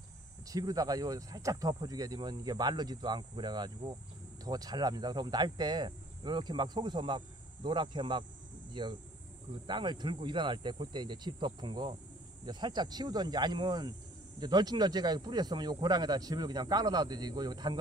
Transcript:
집으로다가 요 살짝 덮어주게 되면 이게 마르지도 않고 그래가지고 더 잘 납니다. 그럼 날 때 이렇게 막 속에서 막 노랗게 막 이제 그 땅을 들고 일어날 때 그때 이제 짚 덮은 거 이제 살짝 치우던지 아니면 이제 널찍널찍하게 뿌렸으면 요 고랑에다 짚을 그냥 깔아놔도 이고 요 담가.